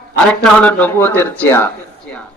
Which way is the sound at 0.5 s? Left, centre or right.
Centre.